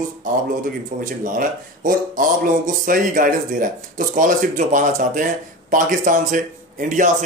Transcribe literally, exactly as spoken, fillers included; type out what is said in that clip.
आप लोगों तक इन्फॉर्मेशन ला रहा है और आप लोगों को सही गाइडेंस दे रहा है। तो स्कॉलरशिप जो पाना चाहते हैं पाकिस्तान से, इंडिया से।